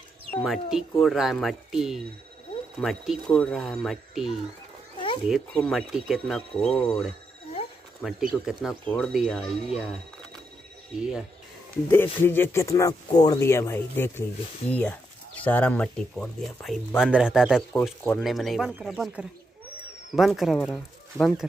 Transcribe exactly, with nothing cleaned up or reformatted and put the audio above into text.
मट्टी कोड़ रहा है, मट्टी मट्टी कोड़ रहा है, मट्टी। देखो मट्टी कितना कोड़, मट्टी को कितना कोड़ दिया। या या देख लीजिए कितना कोड़ दिया भाई, देख लीजिए। या सारा मट्टी कोड़ दिया भाई। बंद रहता था कुछ कोड़ने में नहीं। बंद करा बंद करा बंद करा बंद करा।